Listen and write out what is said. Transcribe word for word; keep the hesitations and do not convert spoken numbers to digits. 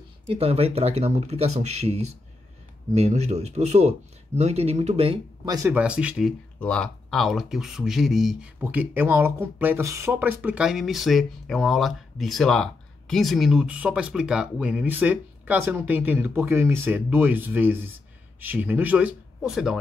Então, vai entrar aqui na multiplicação x menos dois. Professor, não entendi muito bem, mas você vai assistir lá a aula que eu sugeri, porque é uma aula completa só para explicar M M C. É uma aula de, sei lá, quinze minutos só para explicar o M M C. Caso você não tenha entendido porque o M M C é dois vezes x menos dois, você dá uma